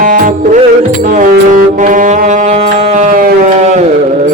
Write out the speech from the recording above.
Krishna.